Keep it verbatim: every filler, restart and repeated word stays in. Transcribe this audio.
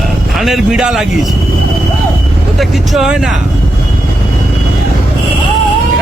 ধানের বিড়া লাগিয়েছে, ওতে কিচ্ছু হয় না।